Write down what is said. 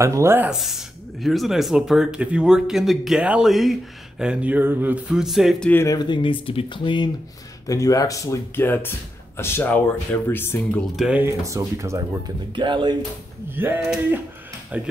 Unless, here's a nice little perk, if you work in the galley and you're with food safety and everything needs to be clean, then you actually get a shower every single day. And so because I work in the galley, yay, I